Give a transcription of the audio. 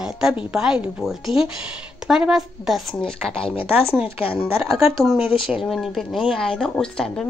तभी बाइलू बोलती है तुम्हारे पास 10 मिनट का टाइम है, 10 मिनट के अंदर अगर तुम मेरे सेरेमनी पे नहीं आए तो उस टाइम पे।